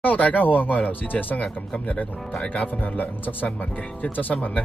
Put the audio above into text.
Hello，大家好啊，我係樓市謝生啊。咁今日咧同大家分享兩則新聞嘅，一則新聞呢。